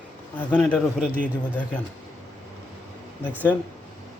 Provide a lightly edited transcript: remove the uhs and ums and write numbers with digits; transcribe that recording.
এখন এটার উপরে দিয়ে দিব, দেখেন, দেখছেন?